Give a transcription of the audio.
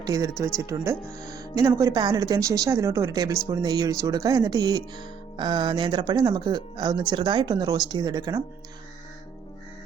ചെയ്തെടുത്ത് വെച്ചിട്ടുണ്ട്. ഇനി നമുക്കൊരു പാൻ എടുത്തതിന് ശേഷം അതിലോട്ട് 1 ടേബിൾ സ്പൂൺ നെയ്യ് ഒഴിച്ചു കൊടുക്കുക. എന്നിട്ട് ഈ നേന്ത്രപ്പഴം നമുക്ക് അതൊന്ന് ചെറുതായിട്ടൊന്ന് റോസ്റ്റ് ചെയ്തെടുക്കണം.